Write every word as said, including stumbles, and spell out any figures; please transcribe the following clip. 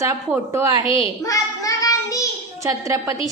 चा फोटो आहे? महात्मा गांधी. छत्रपती.